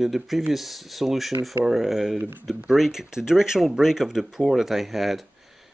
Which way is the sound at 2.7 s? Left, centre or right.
Centre.